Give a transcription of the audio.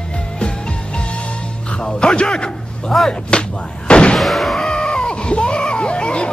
Hi, Jack! Hi.